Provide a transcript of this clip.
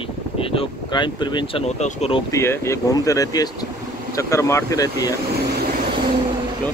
ये जो crime prevention होता है उसको रोकती है। ये घूमते रहती है, चक्कर मारती रहती है। क्यों?